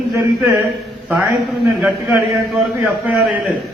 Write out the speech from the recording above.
జరిగితే సాయంత్రం నేను గట్టిగా అడిగేంత వరకు ఎఫ్ఐఆర్ వేయలేదు.